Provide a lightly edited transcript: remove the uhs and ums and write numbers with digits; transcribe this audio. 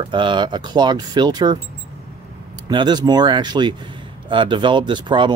A clogged filter. Now this mower actually developed this problem.